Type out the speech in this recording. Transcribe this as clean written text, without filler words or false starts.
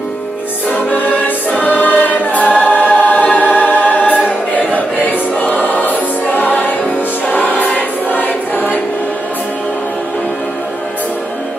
The summer sun high in a baseball sky shines like diamonds.